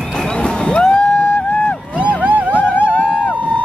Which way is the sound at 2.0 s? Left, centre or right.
Right.